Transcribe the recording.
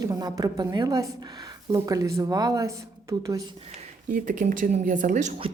Вона припинилась, локалізувалась тут ось. І таким чином я залишу.